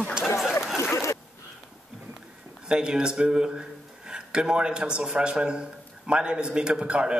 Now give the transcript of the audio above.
Thank you, Ms. Boo Boo. Good morning, Kempsville freshmen. My name is Miko Picardo,